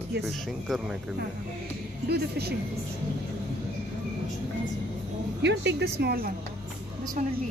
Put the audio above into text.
Yes. Fishing करने के लिए। Do the fishing. You take the small one. This one will be.